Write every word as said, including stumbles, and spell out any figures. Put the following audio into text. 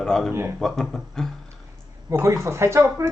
라면 예. 먹방. 뭐 거기서 살짝 업그레이드.